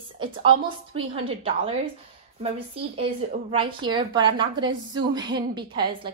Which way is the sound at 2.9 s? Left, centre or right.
Centre.